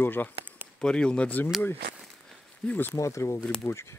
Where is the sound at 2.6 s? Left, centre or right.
Centre.